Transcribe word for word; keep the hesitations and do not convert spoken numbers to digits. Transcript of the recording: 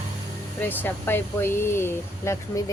Fresh up అయిపోయి లక్ష్మీదేవి.